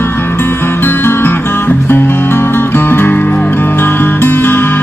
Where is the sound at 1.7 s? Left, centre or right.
Left.